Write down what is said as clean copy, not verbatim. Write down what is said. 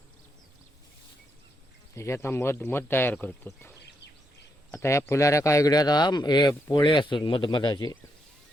त्याच्यात मध तयार करतो. आता ह्या फुलाऱ्या काय इकडे आता हे पोळे असतात मधाचे.